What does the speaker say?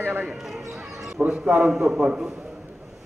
పురస్కారంతో పాటు.